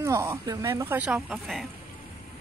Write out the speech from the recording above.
หรอหรือแม่ไม่ค่อยชอบกาแฟ